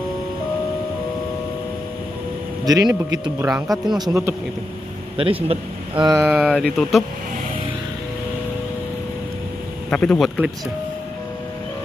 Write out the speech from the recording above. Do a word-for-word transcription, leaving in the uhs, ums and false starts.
Jadi ini begitu berangkat ini langsung tutup gitu. Tadi sempat uh, ditutup, tapi itu buat clips ya.